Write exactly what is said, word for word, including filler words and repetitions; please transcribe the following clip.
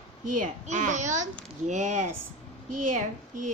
Here. E ba yun? Yes. Here, here.